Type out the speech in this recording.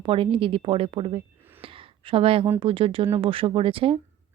পড়েনি, দিদি পরে পড়বে। সবাই এখন পুজোর জন্য বসে পড়েছে।